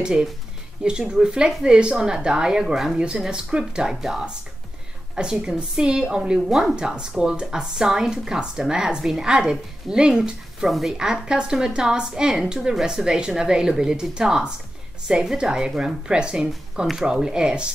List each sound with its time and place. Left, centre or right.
0.0 s speech: centre